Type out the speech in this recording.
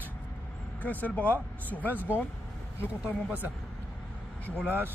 Qu'un seul bras, sur 20 secondes, je contracte mon bassin. Je relâche.